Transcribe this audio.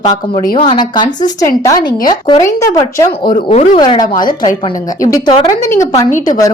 பார்க்க முடியும். ஆனா கன்சிஸ்டன்டா நீங்க குறைந்தபட்சம் ஒரு வருடமாவது ட்ரை பண்ணுங்க. இப்படி தொடர்ந்து நீங்க பண்ணிட்டு வரும்.